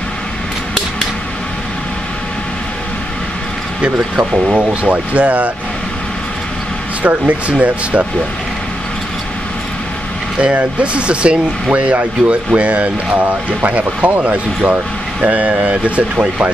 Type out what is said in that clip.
Give it a couple rolls like that. Start mixing that stuff in. And this is the same way I do it when, if I have a colonizing jar and it's at 25